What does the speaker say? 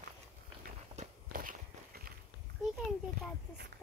You can dig out this.